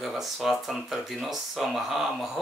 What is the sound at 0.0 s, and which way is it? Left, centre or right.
Speech, centre.